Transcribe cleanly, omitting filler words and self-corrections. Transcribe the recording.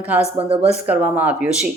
ખાસ બંદોબસ્ત કરવામાં આવ્યો છે.